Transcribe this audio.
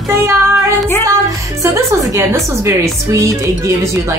They are and stuff. So this was, again, this was very sweet. It gives you like